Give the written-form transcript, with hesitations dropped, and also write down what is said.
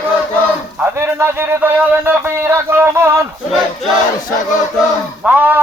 হাজির নাজির দয়াল নবীর আগমন। শুভেচ্ছার স্বাগতম।